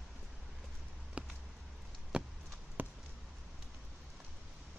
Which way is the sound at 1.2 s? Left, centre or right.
Centre.